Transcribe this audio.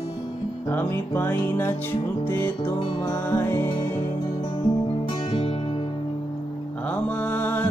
আমি পাই না ছুঁতে তোমায়। আমার।